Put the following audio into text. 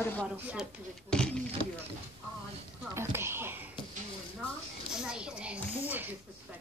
Water bottle flip. Okay. Let's see this.